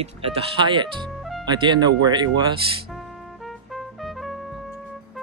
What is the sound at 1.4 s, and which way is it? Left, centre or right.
Speech, centre.